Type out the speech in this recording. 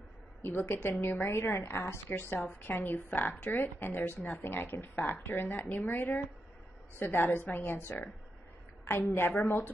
You look at the numerator and ask yourself, can you factor it? And there's nothing I can factor in that numerator. So that is my answer. I never multiply.